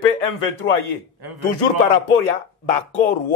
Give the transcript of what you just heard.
Mpe M23 ye toujours par rapport ya baaccord.